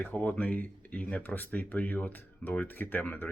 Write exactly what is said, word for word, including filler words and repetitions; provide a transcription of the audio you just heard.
Холодний і непростий період, доволі таки темний, до речі.